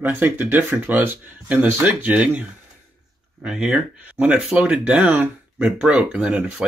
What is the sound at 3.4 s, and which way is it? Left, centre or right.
Speech, centre.